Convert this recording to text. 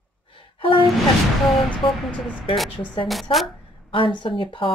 Hello Capricorns, welcome to the Spiritual Centre. I'm Sonia.